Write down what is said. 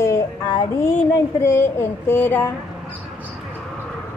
Harina entera.